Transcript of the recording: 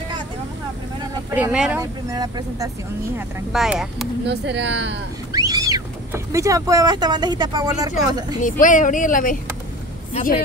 Vamos a primero la presentación, hija, tranquila. Vaya. No será. Bicha, ¿me puede esta bandejita para guardar cosas? Ni puede abrirla, ve. Sí.